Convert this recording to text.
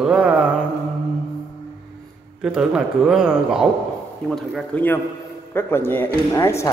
Cứ tưởng là cửa gỗ nhưng mà thật ra cửa nhôm, rất là nhẹ, êm ái.